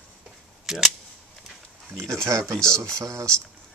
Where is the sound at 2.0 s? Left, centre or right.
Right.